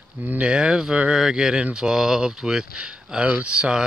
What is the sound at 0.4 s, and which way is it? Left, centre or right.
Speech, centre.